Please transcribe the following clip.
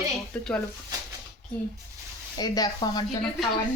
তো চলো। কি এই দেখো আমার জন্য খাবার।